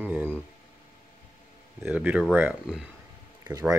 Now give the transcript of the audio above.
And it'll be the wrap. Because right